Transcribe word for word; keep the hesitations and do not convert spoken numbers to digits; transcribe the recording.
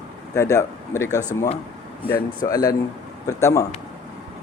terhadap mereka semua. Dan soalan pertama.